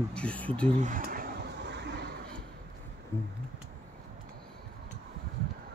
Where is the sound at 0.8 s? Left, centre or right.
Right.